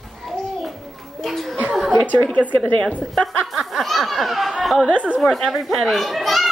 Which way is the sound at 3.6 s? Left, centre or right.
Centre.